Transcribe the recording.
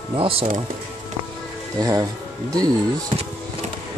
And also, they have these.